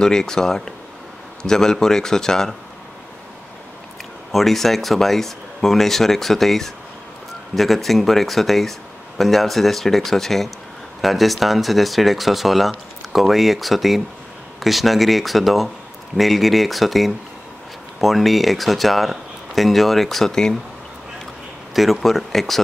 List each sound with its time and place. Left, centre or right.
0.0 s speech: centre
4.3 s speech: centre
22.0 s speech: centre